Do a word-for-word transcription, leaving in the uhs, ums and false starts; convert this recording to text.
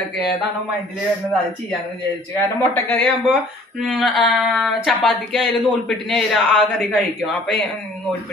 ഏതാണോ മൈൻഡിൽ വരുന്നത് അത് ചെയ്യാന്ന് വിചാരിച്ചു. കാരണം മുട്ടക്കറി ആകുമ്പോൾ ചപ്പാത്തിക്കായാലും നൂൽപ്പെട്ടിനായാലും ആ കറി കഴിക്കും. അപ്പൊ നൂൽപ്പെട്ട്.